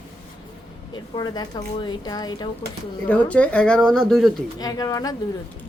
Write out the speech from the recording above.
এরপরে দেখাবো এটা, এটাও খুব সুন্দর। এটা হচ্ছে 11 আনা 2 রতি। 11 আনা 2 রতি।